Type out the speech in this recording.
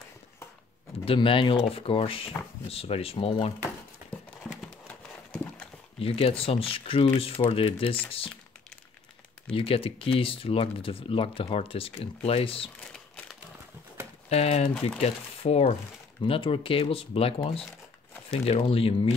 The manual, of course, it's a very small one. You get some screws for the discs. You get the keys to lock the hard disk in place. And you get 4 network cables, black ones. I think they're only a meter.